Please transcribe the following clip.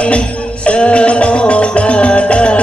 Semoga.